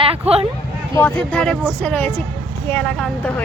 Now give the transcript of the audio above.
এখন পথের ধারে বসে রয়েছে খেয়ালাকান্ত হয়ে।